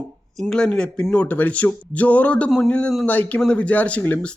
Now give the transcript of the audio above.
ഇംഗ്ലണ്ടിനെ പിന്നോട്ട് വലിച്ചു. ജോ റൂട്ട് മുന്നിൽ നിന്ന് നയിക്കുമെന്ന് വിചാരിച്ചെങ്കിലും.